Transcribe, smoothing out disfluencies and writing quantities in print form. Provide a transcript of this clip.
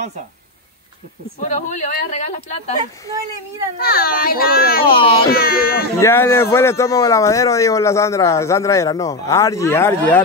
Puro Julio, voy a regar las plantas. No le mira nada. Ya le fue el estómago al lavadero, dijo la Sandra. Sandra era, no. Argie.